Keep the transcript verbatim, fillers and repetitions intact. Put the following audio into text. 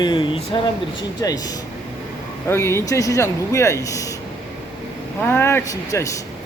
이 사람들이 진짜 이씨. 여기 인천시장 누구야 이씨. 아 진짜 씨.